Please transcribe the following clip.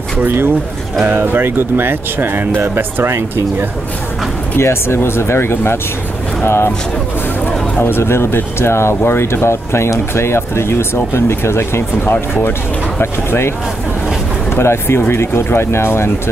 For you, very good match and best ranking. Yes, it was a very good match. I was a little bit worried about playing on clay after the US Open because I came from hard court back to clay. But I feel really good right now and